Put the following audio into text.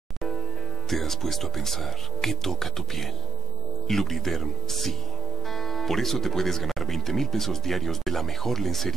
¿Te has puesto a pensar qué toca tu piel? Lubriderm sí. Por eso te puedes ganar 20,000 pesos diarios de la mejor lencería.